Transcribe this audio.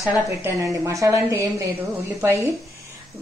మసాలా పెట్టానండి. మసాలా అంటే ఏం లేదు, ఉల్లిపాయ,